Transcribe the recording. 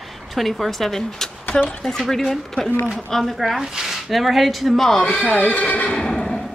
24/7. So that's what we're doing, putting them on the grass. And then we're headed to the mall because